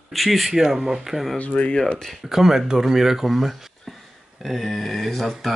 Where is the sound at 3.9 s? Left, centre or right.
Centre.